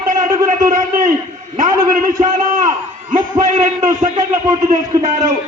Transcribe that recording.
అడుగుల దూరాన్ని 4 నిమిషాల 32 సెకండ్లు పూర్తి చేసుకున్నారు.